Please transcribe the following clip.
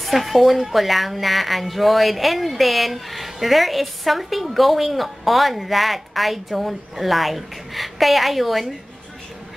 Sa phone ko lang na Android. And then, there is something going on that I don't like. Kaya ayun,